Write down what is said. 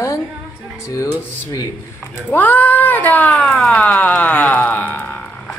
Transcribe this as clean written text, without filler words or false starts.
1, 2, 3. Wada!